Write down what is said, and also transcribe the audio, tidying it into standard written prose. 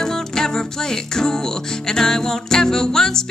Won't ever play it cool, and I won't ever once.